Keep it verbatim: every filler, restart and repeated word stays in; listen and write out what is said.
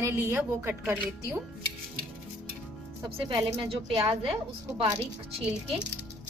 मैंने ली है वो कट कर लेती हूँ। सबसे पहले मैं जो प्याज है उसको बारीक छील के।